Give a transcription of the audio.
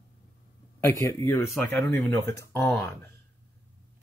I can't, you know, it's like I don't even know if it's on.